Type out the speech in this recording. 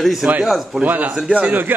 C'est le gaz, pour les gens, c'est le gaz.